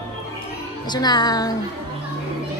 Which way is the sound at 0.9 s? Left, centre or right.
Centre.